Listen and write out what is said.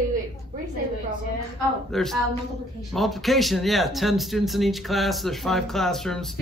Wait, resay the problem. Oh, there's multiplication. Multiplication, yeah. 10 students in each class. There's 5 classrooms.